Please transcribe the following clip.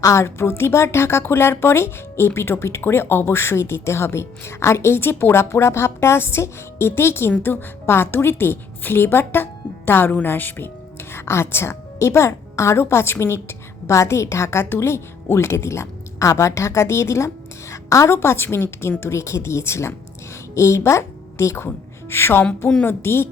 আর প্রতিবার ঢাকা খোলার পরে এপিট ওপিট করে অবশ্যই দিতে হবে। আর এই যে পোড়া পোড়া ভাবটা আসছে, এতেই কিন্তু পাতুরিতে ফ্লেভারটা দারুণ আসবে। আচ্ছা, এবার আরও 5 মিনিট বাদে ঢাকা তুলে উল্টে দিলাম, আবার ঢাকা দিয়ে দিলাম, আরও 5 মিনিট কিন্তু রেখে দিয়েছিলাম। এইবার দেখুন সম্পূর্ণ দিক।